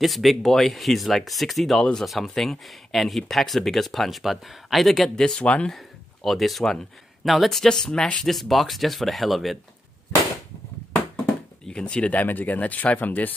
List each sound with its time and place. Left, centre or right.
0.0 s speech: centre
5.7 s speech: centre
8.2 s speech: centre
11.6 s speech: centre; by 13.3 s left